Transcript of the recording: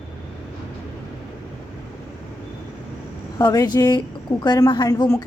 હવે જે કુકરમાં હાંડવો મૂક્યો.